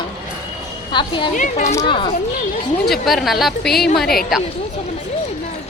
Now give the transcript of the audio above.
ஹாப்பியாக வீட்டுக்கு போகலாமா? மூஞ்ச பாரு, நல்லா பேய் மாதிரி ஆயிட்டா.